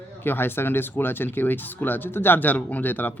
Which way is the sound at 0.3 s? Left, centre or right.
Left.